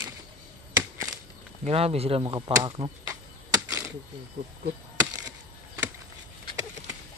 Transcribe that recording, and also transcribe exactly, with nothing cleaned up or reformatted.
Grabe sila makapaak, no? Kut.